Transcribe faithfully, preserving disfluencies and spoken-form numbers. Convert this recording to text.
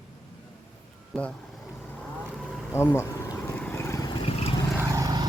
ஆமாம்.